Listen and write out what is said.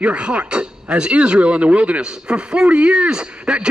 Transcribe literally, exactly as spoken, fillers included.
Your heart, as Israel in the wilderness. For forty years, that